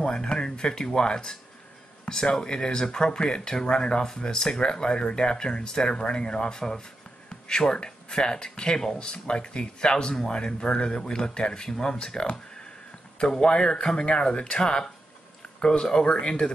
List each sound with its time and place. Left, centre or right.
0.0 s speech: left